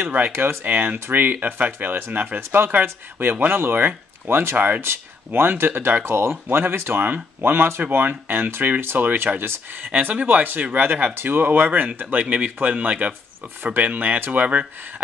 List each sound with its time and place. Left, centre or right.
0.7 s speech: right
0.9 s speech: right
1.2 s speech: right
4.8 s speech: right
9.8 s speech: right